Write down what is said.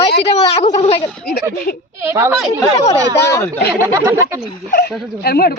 ওই সিটের মধ্যে আগুন টাগুন লাগে। কি করে এটা? এর মুখে।